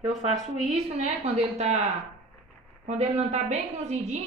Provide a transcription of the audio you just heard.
Eu faço isso, né? Quando ele não tá bem cozidinho.